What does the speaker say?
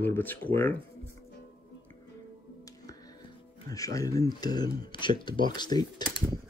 A little bit square. I didn't check the box date.